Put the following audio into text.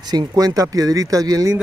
50 piedritas bien lindas.